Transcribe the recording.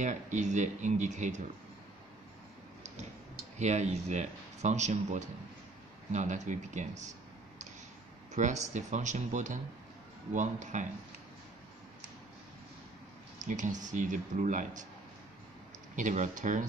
Here is the indicator. Here is the function button. Now let we begin. Press the function button one time. You can see the blue light. It will turn.